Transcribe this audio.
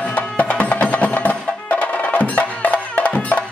(no speech)